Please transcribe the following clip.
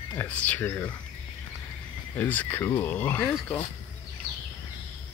That's true. It's cool. It is cool.